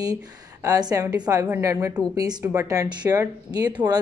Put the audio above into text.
7500 में 2 piece dupatta and shirt. ये थोड़ा।